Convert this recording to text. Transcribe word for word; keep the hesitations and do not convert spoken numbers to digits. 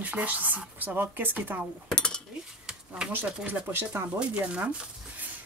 Une flèche ici pour savoir qu'est-ce qui est en haut. Okay. Alors moi, je la pose la pochette en bas, idéalement.